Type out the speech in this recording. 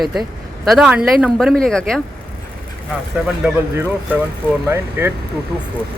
इथे दादा, online number मिलेगा क्या? हाँ, 7007498224.